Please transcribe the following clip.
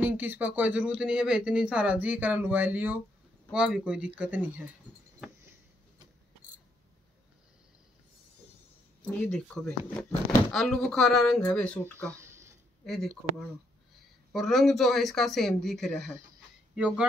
की इस पर कोई जरूरत नहीं है भाई, इतनी सारा जी करा लुआ लियो, वह भी कोई दिक्कत नहीं है। ये देखो भाई, आलू बुखारा रंग है भाई सूट का, ये देखो बाहणो, और रंग जो है इसका सेम दिख रहा है। यो।